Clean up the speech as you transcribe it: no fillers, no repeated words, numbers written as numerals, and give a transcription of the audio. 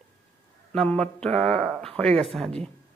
নাম্বারটা হয়ে গেছে, হ্যাঁ জি।